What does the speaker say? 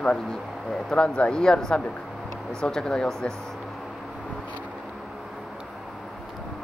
102トランザ ER300 装着の様子です。